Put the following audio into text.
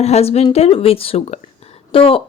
হাজব্যান্ডের with sugar. তো।